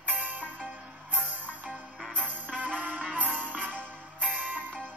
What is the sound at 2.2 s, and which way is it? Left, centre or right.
Music, right.